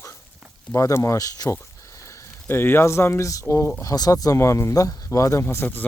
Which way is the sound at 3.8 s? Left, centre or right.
Left.